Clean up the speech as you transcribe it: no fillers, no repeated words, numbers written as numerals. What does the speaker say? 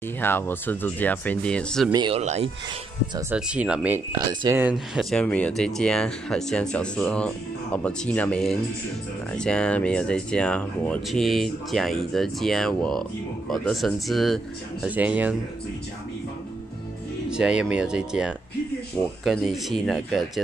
你好，我是朱家饭店，是没有来，早上去那边，好像没有在家，好像小时候我们去那边，好像没有在家。我去家里的家，我的孙子好像现在又没有在家。我跟你去那个叫。